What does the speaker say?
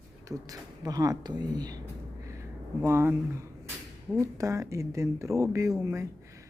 Тут багато і вангута, і дендробіуми.